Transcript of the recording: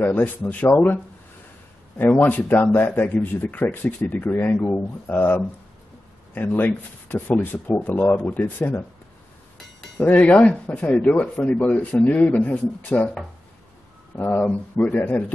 Less than the shoulder. And once you've done that, that gives you the correct 60-degree angle and length to fully support the live or dead centre. So there you go, that's how you do it for anybody that's a noob and hasn't worked out how to